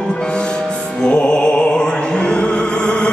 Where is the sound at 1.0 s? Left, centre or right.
Centre.